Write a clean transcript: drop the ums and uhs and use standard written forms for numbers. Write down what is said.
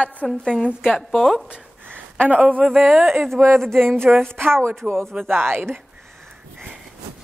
Some things get booked. And over there is where the dangerous power tools reside.